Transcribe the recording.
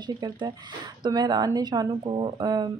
करता है। तो मेहरान ने शानू को।